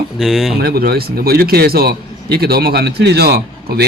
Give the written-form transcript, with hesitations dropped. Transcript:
네. 한번 해보도록 하겠습니다. 뭐 이렇게 해서 이렇게 넘어가면 틀리죠? 그럼.